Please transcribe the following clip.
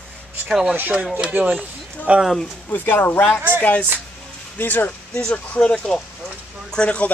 Just kind of want to show you what we're doing. We've got our racks, guys. These are critical to